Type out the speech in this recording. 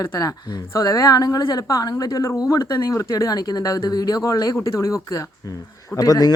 സ്വതവേ ആണുങ്ങൾ ചിലപ്പോൾ ആണുങ്ങളായിട്ട് വല്ല റൂം എടുത്ത് എന്തെങ്കിലും വൃത്തികേട് കാണിക്കുന്നുണ്ടാവും. ഇത് വീഡിയോ കോളിലേ കുട്ടി തുണി വെക്കുക. അപ്പോൾ നിങ്ങൾ.